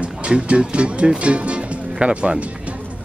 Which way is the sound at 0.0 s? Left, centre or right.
Right.